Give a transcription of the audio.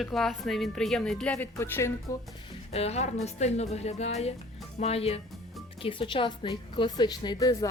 Класний, він приємний для відпочинку, гарно, стильно виглядає, має такий сучасний класичний дизайн.